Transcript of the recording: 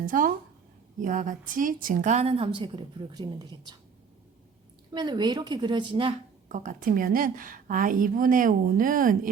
이와 같이 증가하는 함수의 그래프를 그리면 되겠죠. 그러면 왜 이렇게 그려지냐? 것 같으면은 아, 2분의 5는